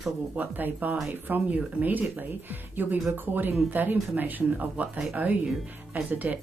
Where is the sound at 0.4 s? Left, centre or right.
Right.